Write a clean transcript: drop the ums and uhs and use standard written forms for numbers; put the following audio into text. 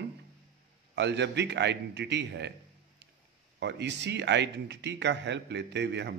Algebraic identity है और इसी आइडेंटिटी का हेल्प लेते हुए हम।